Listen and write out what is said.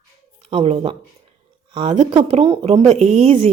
அவ்வளோதான். அதுக்கப்புறம் ரொம்ப ஈஸி.